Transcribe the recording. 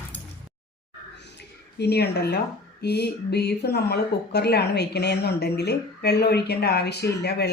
ഇനിയുണ്ടല്ലോ, ഈ ബീഫ് നമ്മൾ കുക്കറിലാണ് വെക്കണേന്നുണ്ടെങ്കിൽ വെള്ളം ഒഴിക്കേണ്ട ആവശ്യമില്ല.